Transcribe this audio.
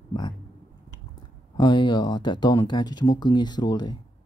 បាទហើយតកតងនឹងការចុះឈ្មោះគឺងាយស្រួលទេ។